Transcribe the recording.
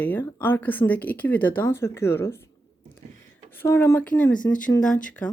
Arkasındaki iki vidadan söküyoruz. Sonra makinemizin içinden çıkan